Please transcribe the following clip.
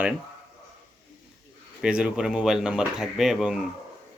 পারেন। পেজের উপরে মোবাইল নাম্বার থাকবে এবং।